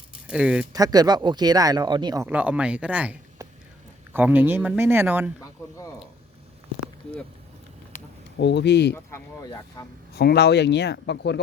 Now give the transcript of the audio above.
เออถ้าเกิดว่าโอเคได้เราเอานี่ออกเราเอาใหม่ก็ได้ ของอย่างนี้มันไม่แน่นอน บางคนก็คือแบบ โอ้พี่ ก็ทำก็อยากทำ ของเราอย่างเงี้ย บางคนก็